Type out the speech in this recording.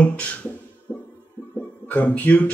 Compute.